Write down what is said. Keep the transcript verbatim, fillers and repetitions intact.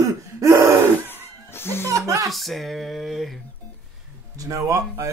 What you say? Do you know what? I